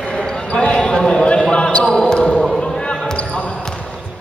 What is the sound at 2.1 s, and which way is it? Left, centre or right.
Basketball bounce, left.